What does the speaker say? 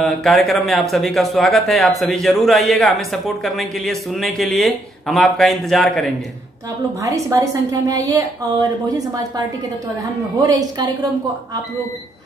कार्यक्रम में आप सभी का स्वागत है। आप सभी जरूर आइएगा, हमें सपोर्ट करने के लिए, सुनने के लिए हम आपका इंतजार करेंगे। तो आप लोग भारी से भारी संख्या में आइए और बहुजन समाज पार्टी के तत्वाधान में हो रहे इस कार्यक्रम को आप लोग।